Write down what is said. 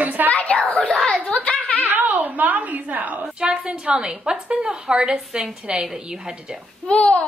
My donuts, what the heck? No, mommy's house. Jackson, tell me, what's been the hardest thing today that you had to do? Whoa.